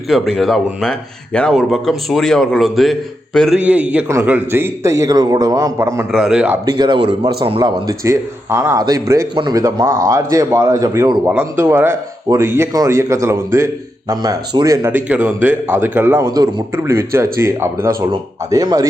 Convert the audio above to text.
அப்படிங்கிறதா உண்மை. ஏன்னா ஒரு பக்கம் சூர்யா அவர்கள் வந்து பெரிய இயக்குநர்கள், ஜெயித்த இயக்குநர்கள் கூட தான் படம் பண்ணுறாரு அப்படிங்கிற ஒரு விமர்சனம்லாம் வந்துச்சு. ஆனால் அதை பிரேக் பண்ணும் விதமாக ஆர்ஜே பாலாஜி அப்படிங்கிற ஒரு வளர்ந்து வர ஒரு இயக்குனர் இயக்கத்தில் வந்து நம்ம சூர்யா நடிக்கிறது வந்து அதுக்கெல்லாம் வந்து ஒரு முற்றுப்புள்ளி வச்சாச்சு அப்படின்னு தான் சொல்லணும். அதே மாதிரி.